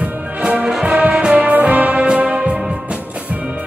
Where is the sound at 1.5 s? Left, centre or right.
Right.